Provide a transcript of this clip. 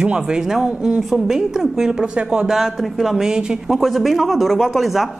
De uma vez, né? Um som bem tranquilo para você acordar tranquilamente, uma coisa bem inovadora. Eu vou atualizar.